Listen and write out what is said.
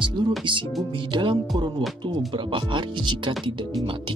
Seluruh isi bumi dalam kurun waktu beberapa hari jika tidak dimatikan.